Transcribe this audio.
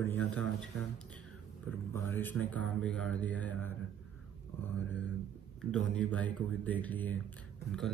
बढ़िया था आज का, पर बारिश ने काम बिगाड़ दिया यार। और धोनी भाई को भी देख लिए, उनका।